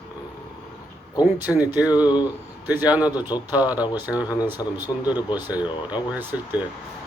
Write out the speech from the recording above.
공천이 되지 않아도 좋다라고 생각하는 사람 손 들어 보세요 라고 했을 때.